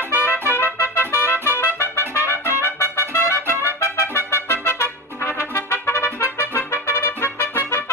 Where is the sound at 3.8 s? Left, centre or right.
Left.